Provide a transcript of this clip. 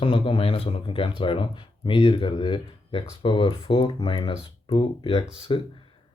1க்கும் minus 1க்கும் cancel ஆகிடும். மீதி இருக்கிறது x power 4 minus 2 x.